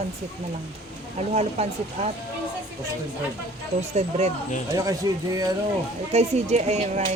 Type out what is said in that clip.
Pansit na lang. Halo-halo pansit at toasted bread. Ayaw kay CJ, ano? Kay CJ ay rice.